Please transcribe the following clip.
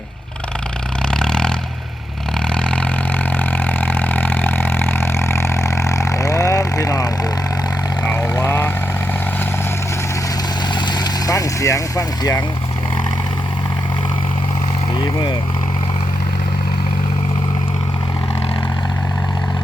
เออพี่น้องผม เอาวะ ฟังเสียง ฟังเสียง ฝีมือ